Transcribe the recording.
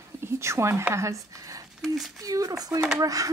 Each one has these beautifully wrapped.